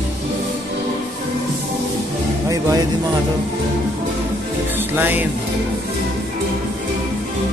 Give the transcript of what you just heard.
Ay, bayad din mga to. Slime.